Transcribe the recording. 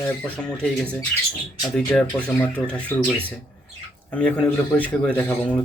পশম উঠেই গেছে, আর দুইটা পশম মাত্র ওঠা শুরু করেছে। আমি এখন এগুলো পরিষ্কার করে দেখাবো। মূলত।